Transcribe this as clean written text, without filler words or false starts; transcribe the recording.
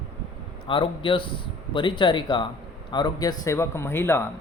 आरोग्य परिचारिका, आरोग्य सेवक महिला.